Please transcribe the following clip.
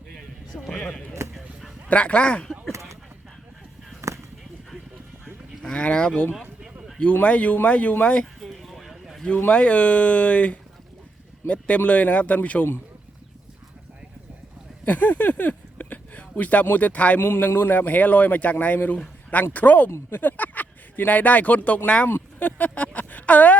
ตระคลา นะครับผม อยู่ไหมอยู่ไหมอยู่ไหม อยู่ไหมเอ่ย เม็ดเต็มเลยนะครับท่านผู้ชม อุตส่าห์มัวแต่ถ่ายมุมทางนู้นนะครับแหลอยมาจากไหนไม่รู้ ดังโครม ที่ไหนได้คนตกน้ำ เออ